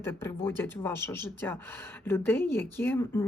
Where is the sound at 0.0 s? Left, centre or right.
Centre.